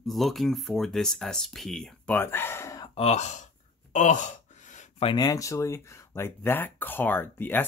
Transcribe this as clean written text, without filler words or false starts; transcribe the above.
Looking for this SP, but financially, like that card, the